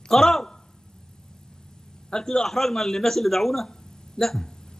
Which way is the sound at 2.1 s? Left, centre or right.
Centre.